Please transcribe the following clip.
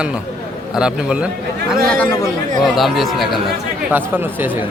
আর আপনি বললেন? আমি 51 বললাম। ও, দাম দিয়েছেন 51, 55 চেয়েছে।